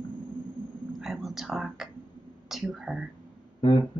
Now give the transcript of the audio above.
I will talk to her.